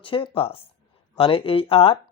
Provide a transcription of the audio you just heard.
হচ্ছে 5, মানে এই 8।